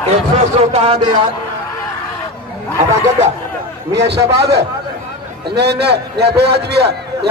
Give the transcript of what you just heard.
اهو فيصلو توهان ڏي آهي. ابا گڏ ميان شهباز نه نه يا بي ادبي آهي.